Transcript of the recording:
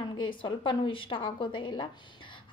ನನಗೆ ಸ್ವಲ್ಪನೂ ಇಷ್ಟ ಆಗೋದೇ ಇಲ್ಲ.